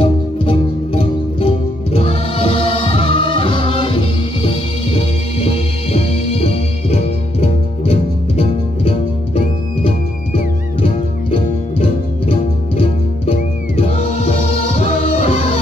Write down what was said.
(no speech)